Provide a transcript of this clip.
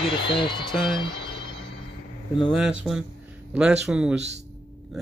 Get a faster time than the last one. The last one was